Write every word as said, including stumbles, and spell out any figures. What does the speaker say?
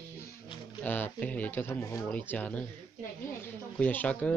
À bé hay cho thằng một một đi cha nữa. Cô giờ sao cơ.